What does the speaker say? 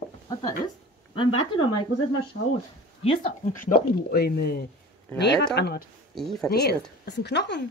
Was da ist? Mann, warte doch mal, ich muss erst mal schauen. Hier ist doch ein Knochen, du Eumel. Nee, was anderes. Ih, was ist das? Das ist ein Knochen.